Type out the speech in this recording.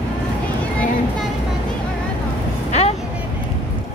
Ayan. Ah?